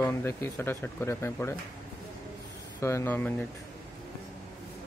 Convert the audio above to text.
ଦେଖିକି ସେଟା ସେଟ୍ କରିବା ପାଇଁ ପଡ଼େ 109 ମିନିଟ୍।